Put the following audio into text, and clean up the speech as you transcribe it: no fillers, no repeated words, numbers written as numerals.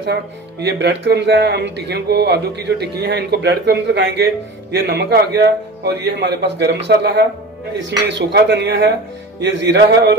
था। ये bread crumbs हैं, हम टिक्कियों को, आलू की जो टिक्कियाँ हैं इनको ब्रेड क्रम्स लगाएंगे। ये नमक आ गया और ये हमारे पास गरम मसाला है, इसमें सूखा धनिया है, ये ज़ीरा है और।